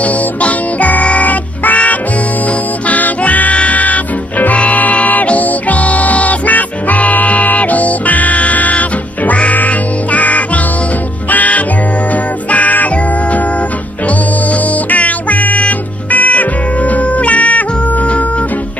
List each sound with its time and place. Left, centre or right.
0.0 s music: left